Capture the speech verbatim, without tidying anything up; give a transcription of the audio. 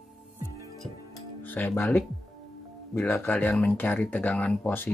Saya balik, bila kalian mencari tegangan positif.